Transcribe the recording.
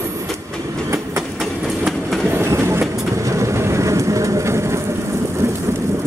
(no speech)